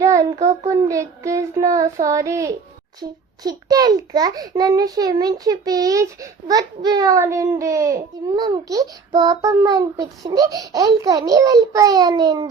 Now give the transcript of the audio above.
అనుకోకుండా ఎక్కేసిన, సారీ. చిట్టెలుక, నన్ను క్షమించి ప్లీజ్, బట్ మారింది. సింహంకి కోపం అనిపించింది, ఎలుకని వెళ్ళిపోయాను.